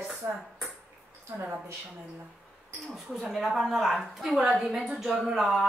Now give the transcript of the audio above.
Non è la besciamella. No, scusami, la panna light. Quella di mezzogiorno la